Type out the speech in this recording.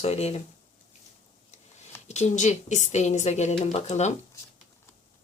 Söyleyelim. İkinci isteğinize gelelim bakalım.